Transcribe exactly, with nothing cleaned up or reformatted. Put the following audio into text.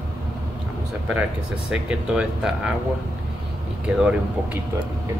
Vamos a esperar que se seque toda esta agua y que dore un poquito el, el